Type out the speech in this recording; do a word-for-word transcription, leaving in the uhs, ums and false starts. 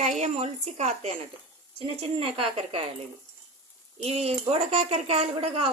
అయ్యే మొలిచి కాస్తాయి అన్నట్టు. చిన్న చిన్న కాకరకాయలు ఇవి. ఇవి బోడ కాకరకాయలు కూడా కావు.